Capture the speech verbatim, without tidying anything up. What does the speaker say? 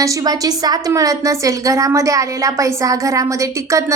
नशिबाची साथ मिळत नसेल, घरामध्ये आलेला पैसा हा घरामध्ये टिकत.